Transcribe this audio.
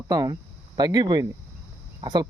మొత్తం తగ్గిపోయింది. అసలు.